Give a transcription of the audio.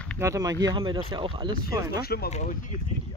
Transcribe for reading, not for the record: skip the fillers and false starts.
Warte mal, hier haben wir das ja auch alles voll, ne? Hier ist noch schlimmer, aber hier geht's richtig.